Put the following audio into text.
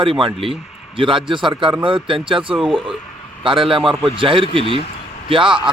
मांडली, जी राज्य सरकारनं त्यांच्याच कार्यालयामार्फत जाहीर केली, त्या.